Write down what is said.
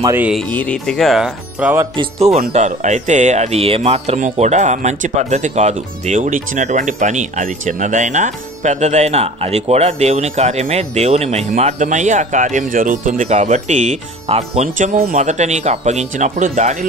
మరి ఈ రీతిగా ప్రవర్తిస్తూ ఉంటారు. అయితే అది ఏమాత్రము కూడా మంచి పద్ధతి కాదు. దేవుడిచ్చినటువంటి పని అది చిన్నదైనా పెద్దదైనా అది కూడా దేవుని కార్యమే, దేవుని మహిమార్థమయ్యి ఆ కార్యం జరుగుతుంది. కాబట్టి ఆ కొంచెము మొదట నీకు అప్పగించినప్పుడు దానిలో